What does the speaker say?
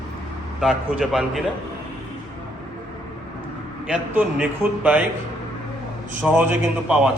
দাগ খুঁজে পান কিনা। এত নিখুঁত বাইক সহজে কিন্তু পাওয়া।